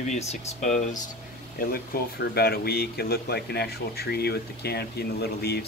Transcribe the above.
Anubias exposed. It looked cool for about a week. It looked like an actual tree with the canopy and the little leaves.